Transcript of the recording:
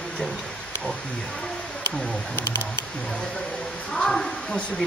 Oh iya. Oh, iya.